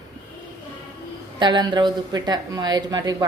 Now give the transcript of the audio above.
ತಳಂದ್ರೆ ಹೌದು ಉಪ್ಪಿಟ್ಟ ಯಜಮಾನ್ರಿಗೆ.